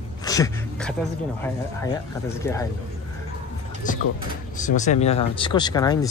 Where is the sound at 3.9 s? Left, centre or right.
Left.